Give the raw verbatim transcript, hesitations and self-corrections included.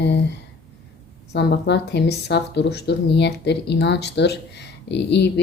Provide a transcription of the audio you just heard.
Zambaklar temiz, saf duruştur, niyyətdir, inancdır. İyi.